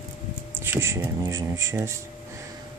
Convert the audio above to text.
Очищаем нижнюю часть.